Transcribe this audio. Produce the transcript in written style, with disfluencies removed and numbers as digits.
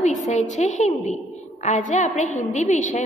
વિષય છે હિન્દી. આજે આપણે હિન્દી વિષય.